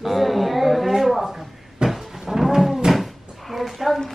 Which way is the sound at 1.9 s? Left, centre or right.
Centre.